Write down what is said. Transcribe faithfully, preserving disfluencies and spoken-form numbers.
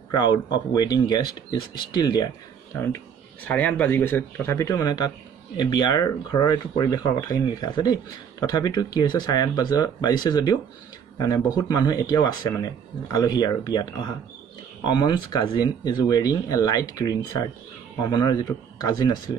Crowd of wedding guest is still there. তাৰমানে চাৰে আঠ বাজি গৈছে, তথাপিতো মানে তাত এই বিয়াৰ ঘৰৰ এইটো পৰিৱেশৰ কথাখিনি লিখা আছে দেই। তথাপিতো কি হৈছে, চাৰে আঠ বাজা বাজিছে যদিও মানে বহুত মানুহ এতিয়াও আছে, মানে আলহী আৰু বিয়াত অহা। Aman's cousin is wearing a light green shirt. অমনৰ যিটো কাজিন আছিলে।